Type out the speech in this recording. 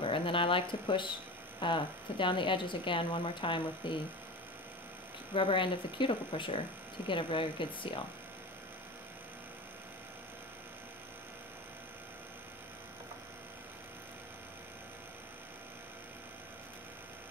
And then I like to push down the edges again one more time with the rubber end of the cuticle pusher to get a very good seal.